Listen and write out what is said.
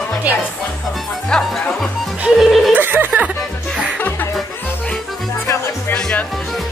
Dance. No. It's gonna look weird again.